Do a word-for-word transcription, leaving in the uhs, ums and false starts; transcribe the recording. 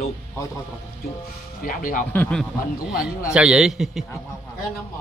Thôi thôi thôi chú chú giáo đi không? Mình cũng là như là sao vậy? Không không không.